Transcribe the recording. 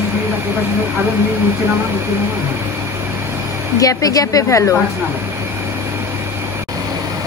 আরো নিচে নামা, নিচে নামা। গ্যাপে গ্যাপে ফেলো।